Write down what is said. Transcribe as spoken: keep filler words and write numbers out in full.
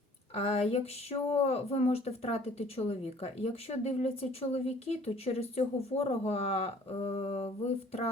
А якщо ви можете втратити чоловіка, якщо дивляться чоловіки, то через цього ворога е, ви втратите.